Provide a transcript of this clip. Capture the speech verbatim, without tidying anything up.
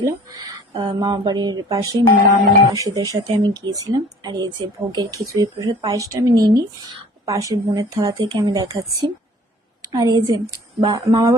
মামা বাড়ির পাশে মামি মাসিদের সাথে আমি গিয়েছিলাম। আর এই যে ভোগের খিচুড়ি প্রসাদ, পায়েসটা আমি নিইনি, পাশের বোনের থালা থেকে আমি দেখাচ্ছি। আর এই যে বা মামা।